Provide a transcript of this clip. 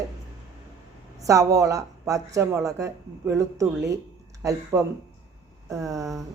സവോള, പച്ചമുളക്, വെളുത്തുള്ളി, അല്പം.